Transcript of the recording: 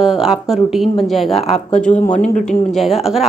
आपका रूटीन बन जाएगा, आपका जो है मॉर्निंग रूटीन बन जाएगा। अगर